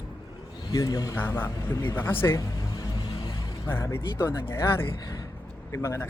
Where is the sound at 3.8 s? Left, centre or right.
Left.